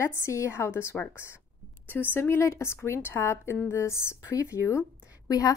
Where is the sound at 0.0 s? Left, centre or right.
Left.